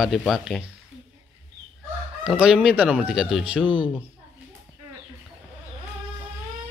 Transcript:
Dipakai. Kan kau yang minta nomor 37.